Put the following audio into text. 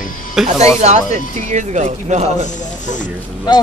I thought you lost it 2 years ago. Thank you for telling me that. 2 years.